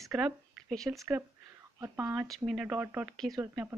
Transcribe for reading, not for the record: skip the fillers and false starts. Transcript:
Scrub, facial scrub और 5 minute dot dot की सूरत में अपन।